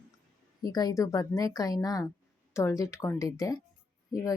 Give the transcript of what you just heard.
ಈಗ ಇದು ಬದನೆಕಾಯಿನ ತೊಳೆದಿಟ್ಕೊಂಡಿದ್ದೆ. ಇವಾಗ.